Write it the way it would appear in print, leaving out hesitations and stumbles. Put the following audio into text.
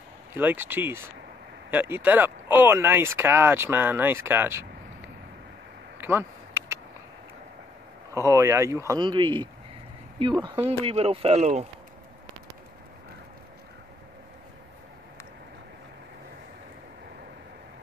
He likes cheese. Yeah, eat that up. Oh, nice catch, man. Nice catch. Come on. Oh, yeah, you hungry. You hungry little fellow.